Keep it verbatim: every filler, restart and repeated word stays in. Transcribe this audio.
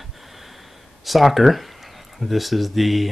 Soccer. This is the